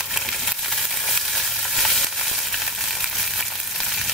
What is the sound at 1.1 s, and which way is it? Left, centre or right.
Frying, centre.